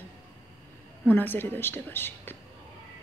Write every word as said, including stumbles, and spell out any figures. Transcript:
مناظره داشته باشید.